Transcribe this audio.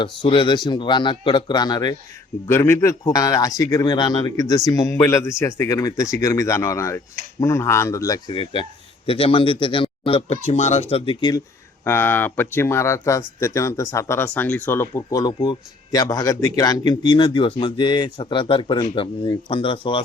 सूर्यदर्शन राहणार, कडक राहणार आहे. गरमी पण खूप राहणार आहे. अशी गरमी राहणार आहे की जशी मुंबईला जशी असते गरमी तशी गरमी जाणवणार आहे. म्हणून हा अंदाज लक्षात घ्यायचा आहे. त्याच्यामध्ये त्याच्यानंतर पश्चिम महाराष्ट्रात देखील, पश्चिम महाराष्ट्रात त्याच्यानंतर सातारा, सांगली, सोलापूर, कोल्हापूर त्या भागात देखील आणखीन 3च दिवस म्हणजे 17 तारखेपर्यंत, 15, 16.